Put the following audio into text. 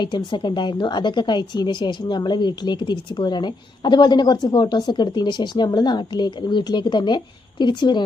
Items ഒക്കെ ഉണ്ടായിരുന്നു. അതൊക്കെ കഴിച്ചതിന് ശേഷം നമ്മൾ വീട്ടിലേക്ക് തിരിച്ചു പോരാണ്. അതുപോലെ തന്നെ കുറച്ച് ഫോട്ടോസൊക്കെ എടുത്തതിന് ശേഷം നമ്മൾ വീട്ടിലേക്ക് തന്നെ തിരിച്ചു വരികയാണ്.